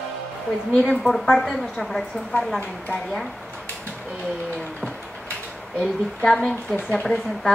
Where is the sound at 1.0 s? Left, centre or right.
Centre.